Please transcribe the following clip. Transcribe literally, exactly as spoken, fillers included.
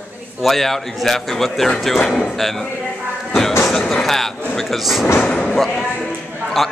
Lay out exactly what they're doing and, you know, set the path, because we're,